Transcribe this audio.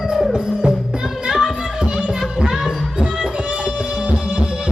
น้ำน้ำนี้น้ำน้ำนี้